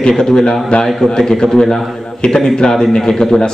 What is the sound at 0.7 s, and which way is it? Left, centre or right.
Speech, left.